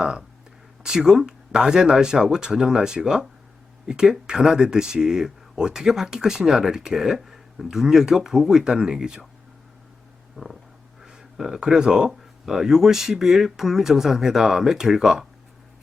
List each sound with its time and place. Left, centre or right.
0.0 s speech: centre
10.3 s a sound: centre
11.0 s speech: centre